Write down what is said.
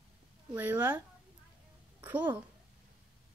Layla? Cool.